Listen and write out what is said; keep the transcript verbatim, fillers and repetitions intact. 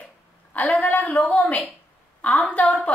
अलग अलग लोगों में आमतौर पर।